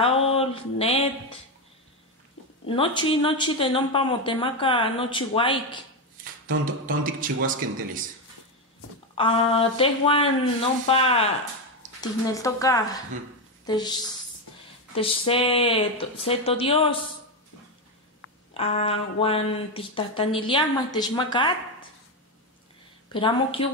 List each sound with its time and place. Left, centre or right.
0.0 s a sound: centre
2.6 s speech: centre
6.6 s speech: right
9.1 s speech: centre
15.0 s speech: centre
18.5 s speech: centre
23.1 s speech: centre